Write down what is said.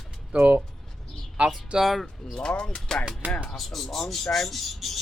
তো after long time, হ্যাঁ, after long time.